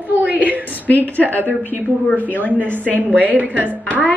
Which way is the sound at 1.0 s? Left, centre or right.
Left.